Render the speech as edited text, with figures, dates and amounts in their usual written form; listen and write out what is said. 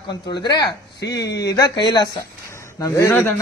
ತುಳಿದ್ರೆ ಸೀದಾ ಕೈಲಾಸ. ನಮ್ ವಿನೋದ್.